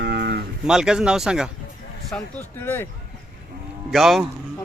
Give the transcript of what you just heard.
मालकाचं नाव सांगा. संतोष टिळे. गाव?